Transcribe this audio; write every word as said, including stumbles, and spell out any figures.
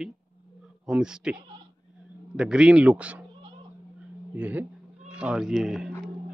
Home stay the green looks ये है और ये।